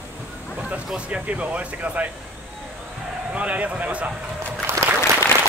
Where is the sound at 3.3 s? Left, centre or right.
Right.